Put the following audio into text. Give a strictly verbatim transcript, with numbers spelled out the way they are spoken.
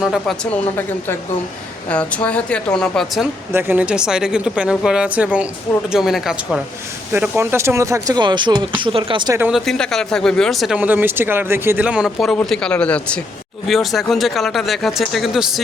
ওনাটা পাচ্ছেন, ওনাটা কিন্তু একদম আহ, ছয় হাতি একটা ওনা পাচ্ছেন। দেখেন, নিচের সাইডে কিন্তু প্যানেল করা আছে এবং পুরোটা জমিনে কাজ করা। তো এটা কন্ট্রাস্টের মধ্যে থাকছে ক- সু- সুতোর কাজটা। এটার মধ্যে তিনটা কালার থাকবে ভিউয়ার্স। এটার মধ্যে মিষ্টি কালার দেখিয়ে দিলাম, আমরা পরবর্তী কালারে যাচ্ছি। তো ভিউয়ার্স, এখন যে কালারটা দেখাচ্ছে এটা কিন্তু।